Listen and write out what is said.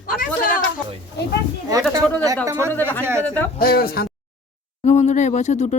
ওটা ছোটদের দাও, ছোটদের হাঁড়িতে দাও। বন্ধুরা, এবছর দুটো।